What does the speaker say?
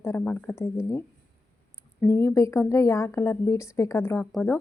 ಥರ ಮಾಡ್ಕೊತಾ ಇದ್ದೀನಿ. ನಿಮಗೆ ಬೇಕಂದರೆ ಯಾವ ಕಲರ್ ಬೀಡ್ಸ್ ಬೇಕಾದರೂ ಹಾಕ್ಬೋದು.